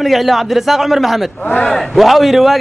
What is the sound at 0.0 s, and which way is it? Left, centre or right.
A man's voice, centre.